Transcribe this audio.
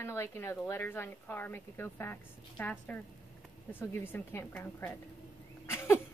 Kind of like, you know, the letters on your car make it go faster. This will give you some campground cred.